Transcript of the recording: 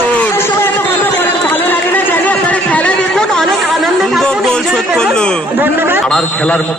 সময় এত কথা বলা ভালো লাগে না জানি, আপনারা খেলা দেখুন, অনেক আনন্দ সুন্দর গোল শোধ করলো। ধন্যবাদ। পাড়ার খেলার মতো।